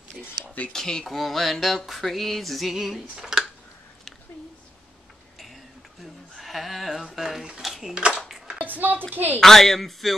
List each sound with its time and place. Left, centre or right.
0.7 s speech: centre
1.0 s music: centre
6.3 s a sound: centre
7.6 s dishes: centre
7.9 s speech: right
8.5 s a sound: right
9.1 s a woman's voice: right
9.4 s music: centre